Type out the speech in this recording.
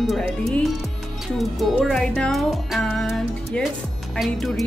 Ready to go right now, and yes, I need to